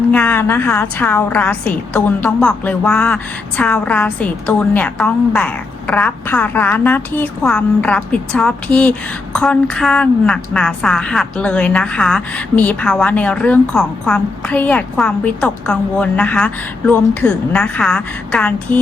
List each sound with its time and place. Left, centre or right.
0.1 s a woman's voice: centre